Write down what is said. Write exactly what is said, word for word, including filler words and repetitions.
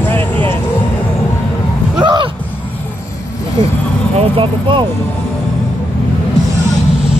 Right at the end. Ah! I almost dropped the phone.